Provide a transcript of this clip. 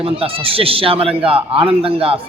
అంతా సస్యశ్యామలంగా ఆనందంగా.